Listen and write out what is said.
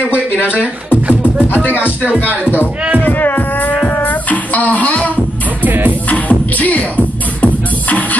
With me, you know what I'm saying? I think I still got it though. Uh-huh. Okay. Yeah.